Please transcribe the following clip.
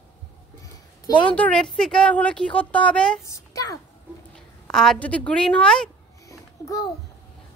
বলুন তো, red signal হলে কি করতে হবে? স্টপ। আর যদি গ্রিন হয়? গো।